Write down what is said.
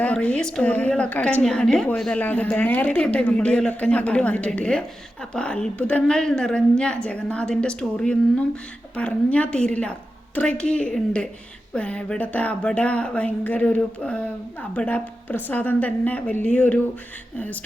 കുറേ സ്റ്റോറികളൊക്കെ ഞാൻ പോയതല്ലാതെ നേരത്തെ ഇട്ട വീഡിയോയിലൊക്കെ ഞാൻ പറഞ്ഞിട്ടുണ്ട്. അപ്പോൾ അത്ഭുതങ്ങൾ നിറഞ്ഞ ജഗന്നാഥിന്റെ സ്റ്റോറിയൊന്നും പറഞ്ഞാൽ തീരില്ല, അത്രയ്ക്ക് ഉണ്ട്. ഇവിടുത്തെ അബട ഭയങ്കര ഒരു അബട പ്രസാദം തന്നെ വലിയൊരു.